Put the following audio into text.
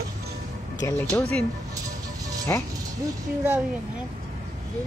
ઘેર લઈ જવું છે ને? હે? દૂધ પીવડાવીએ હે.